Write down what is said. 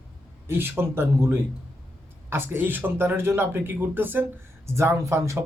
এই সন্তানগুলোই। আজকে এই সন্তানের জন্য আপনি কি করতেছেন? জান ফান সব।